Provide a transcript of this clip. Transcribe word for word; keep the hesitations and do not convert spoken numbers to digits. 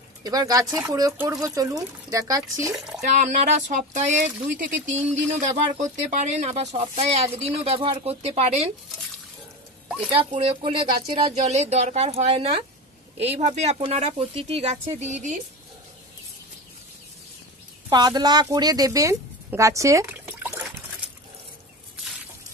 এবার গাছে প্রয়োগ করব, চলুন দেখাচ্ছি। এটা আপনারা সপ্তাহে দুই থেকে তিন দিনও ব্যবহার করতে পারেন, আবার সপ্তাহে একদিনও ব্যবহার করতে পারেন। এটা প্রয়োগ করলে গাছের আর জলের দরকার হয় না। এইভাবে আপনারা প্রতিটি গাছে দিয়ে দিন, পাতলা করে দেবেন গাছে।